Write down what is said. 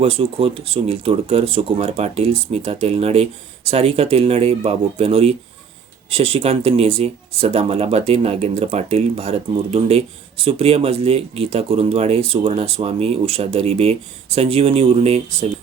वसू खोत, सुनील तोडकर, सुकुमार पाटील, स्मिता तेलनाडे, सारिका तेलनाडे, बाबू पेनोरी, शशिकांत नेजे, सदा मलाबाते, नागेंद्र पाटील, भारत मुरदुंडे, सुप्रिया मजले, गीता कुरुंदवाडे, सुवर्णा स्वामी, उषा दरिबे, संजीवनी उर्णे.